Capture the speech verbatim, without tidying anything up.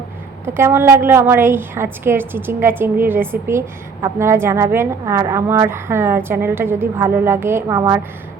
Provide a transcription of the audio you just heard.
তো কেমন লাগলো আমার এই আজকের চিচিঙ্গা চিংড়ির রেসিপি আপনারা জানাবেন। আর আমার চ্যানেলটা যদি ভালো লাগে, আমার।